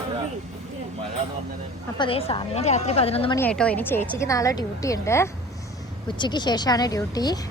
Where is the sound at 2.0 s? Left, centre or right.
Left.